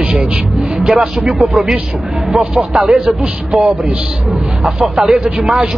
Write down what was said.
Gente. Quero assumir o compromisso com a fortaleza dos pobres, a fortaleza de mais de